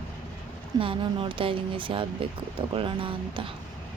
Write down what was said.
ನಾನು ನೋಡ್ತಾ ಇದ್ದೀನಿ ಗೈಸ್, ಯಾವ್ದು ಬೇಕು ತೊಗೊಳ್ಳೋಣ ಅಂತ.